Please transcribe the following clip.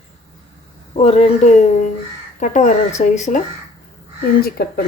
ஒரு 2 கட்டை விரல் சைஸில் இஞ்சி கட் பண்ணி.